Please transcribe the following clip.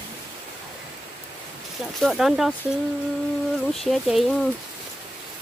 Là tôi đón đó sư lú xe chạy.